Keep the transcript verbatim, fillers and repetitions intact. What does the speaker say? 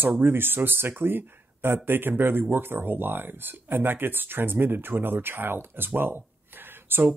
Are really so sickly that they can barely work their whole lives, and that gets transmitted to another child as well. So